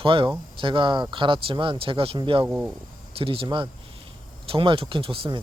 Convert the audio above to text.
좋아요. 제가 갈았지만, 제가 준비하고 드리지만 정말 좋긴 좋습니다.